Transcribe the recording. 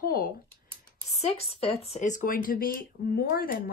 Whole, 6/5 is going to be more than